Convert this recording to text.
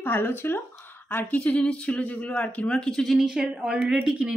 ভালো ছিল। আর কিছু জিনিস ছিল যেগুলো আর কিনবো না, কিছু জিনিসের অলরেডি কিনে।